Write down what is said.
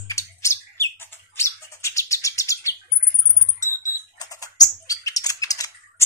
(no speech)